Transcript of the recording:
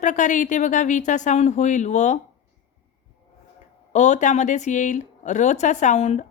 प्रकारे इथे बघा, व्हीचा साऊंड होईल व, अ त्यामध्येच येईल, रचा साऊंड.